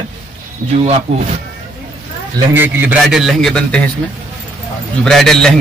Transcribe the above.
जो आपको लहंगे के लिए ब्राइडल लहंगे बनते हैं, इसमें जो ब्राइडल लहंगे।